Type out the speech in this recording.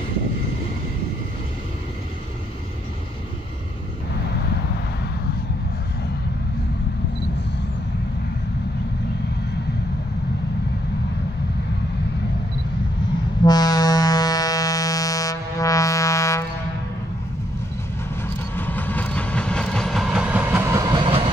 (no speech)